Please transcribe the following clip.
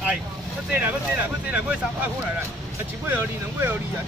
来，要这来，要这来，要这来，买300块来来，啊，一尾予你，两尾予你啊。